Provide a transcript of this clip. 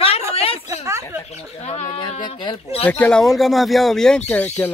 Es que la Olga no ha fiado bien que.